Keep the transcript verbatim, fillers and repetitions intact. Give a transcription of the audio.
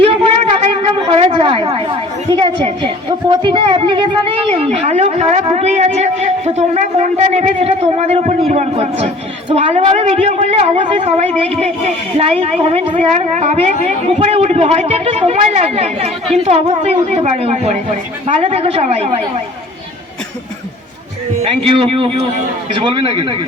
Video করেও টাকা income করা যায়, ঠিক আছে? তো প্রতিটা অ্যাপ্লিকেশনেই ভালো খারাপ দুটোই আছে। তো তোমরা কোনটা নেবে সেটা তোমাদের উপর নির্ভর করছে। তো ভালোভাবে ভিডিও করলে অবশ্যই সবাই দেখবে, like, comment, share পাবে, উপরে উঠবে। হয়তো একটু সময় লাগবে, কিন্তু অবশ্যই উঠতে পারবে উপরে। ভালো থেকো সবাই। Thank you. কিছু বলবি নাকি?